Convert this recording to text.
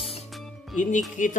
Ini kita